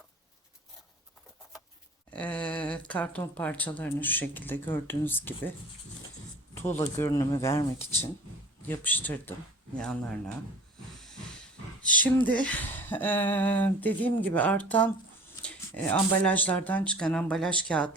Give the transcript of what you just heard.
Karton parçalarını şu şekilde gördüğünüz gibi tuğla görünümü vermek için yapıştırdım yanlarına. Şimdi dediğim gibi artan ambalajlardan çıkan ambalaj kağıtları.